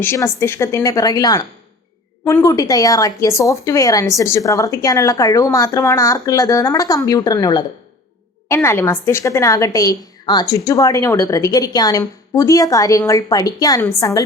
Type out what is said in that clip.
മനുഷ്യ മസ്തിഷ്കത്തിൻ്റെ പിറകിലാണ്. മുൻകൂട്ടി തയ്യാറാക്കിയ സോഫ്റ്റ്വെയർ അനുസരിച്ച് പ്രവർത്തിക്കാനുള്ള കഴിവ് മാത്രമാണ് ആർക്കുള്ളത്? നമ്മുടെ കമ്പ്യൂട്ടറിനുള്ളത്. എന്നാൽ മസ്തിഷ്കത്തിനാകട്ടെ ആ ചുറ്റുപാടിനോട് പ്രതികരിക്കാനും പുതിയ കാര്യങ്ങൾ പഠിക്കാനും.